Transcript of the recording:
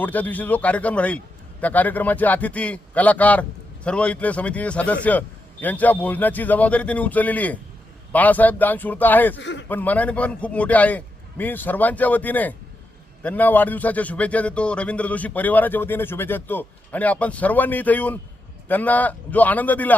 शेवटच्या दिवशी जो कार्यक्रम राहील त्या कार्यक्रमाचे अतिथी, कलाकार, सर्व इथले समितीचे सदस्य यांच्या भोजनाची जबाबदारी त्यांनी उचललेली आहे. बाळासाहेब दानशूर तर आहेच, पण मनाने पण खूप मोठे आहे. मी सर्वांच्या वतीने त्यांना वाढदिवसाच्या शुभेच्छा देतो. रवींद्र जोशी परिवाराच्या वतीने शुभेच्छा देतो आणि आपण सर्वांनी इथे येऊन त्यांना जो आनंद दिला.